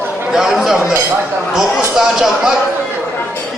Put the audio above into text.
Değerli misafirler, 9 tane çakmak.